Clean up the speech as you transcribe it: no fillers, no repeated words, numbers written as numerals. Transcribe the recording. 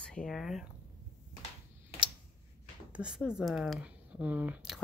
Here. This is a